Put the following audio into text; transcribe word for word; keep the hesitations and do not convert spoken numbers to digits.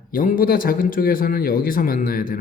영보다 작은 쪽에서는 여기서 만나야 되는.